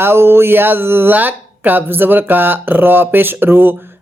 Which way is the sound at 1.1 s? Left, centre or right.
Right.